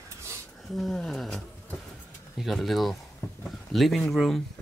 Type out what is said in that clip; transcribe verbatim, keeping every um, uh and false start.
Ah, you got a little living room.